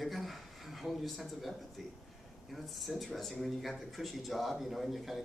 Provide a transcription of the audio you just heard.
They've got a whole new sense of empathy. You know, it's interesting when you got the cushy job, you know, and you're kind of